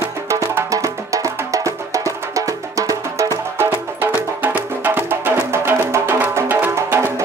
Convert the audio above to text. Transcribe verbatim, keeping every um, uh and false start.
(no speech)